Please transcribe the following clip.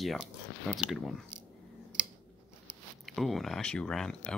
Yeah, that's a good one. Oh, and I actually ran out.